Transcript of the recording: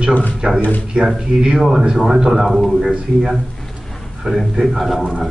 Que adquirió en ese momento la burguesía frente a la monarquía.